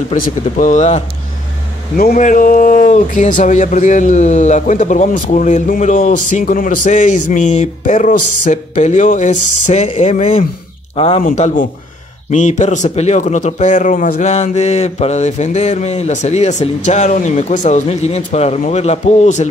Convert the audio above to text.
El precio que te puedo dar. Número, quién sabe, ya perdí la cuenta, pero vámonos con el número 5, número 6. Mi perro se peleó, es CMA Montalvo. Mi perro se peleó con otro perro más grande para defenderme. Las heridas se le hincharon y me cuesta 2500 para remover la pus. El